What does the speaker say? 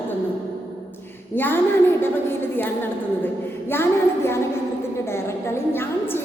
നടത്തുന്നു, ഞാനാണ് ഇടവകയിൽ ധ്യാനം നടത്തുന്നത്, ഞാനാണ് ധ്യാന കേന്ദ്രത്തിന്റെ ഡയറക്ടർ, അല്ലെങ്കിൽ ഞാൻ.